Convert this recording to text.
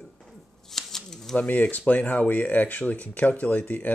Let me explain how we actually can calculate the